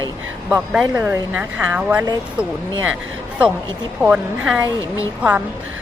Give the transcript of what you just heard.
บอกได้เลยนะคะว่าเลข0เนี่ยส่งอิทธิพลให้มีความ